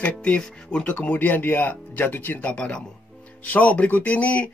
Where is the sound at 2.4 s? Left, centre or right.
Left.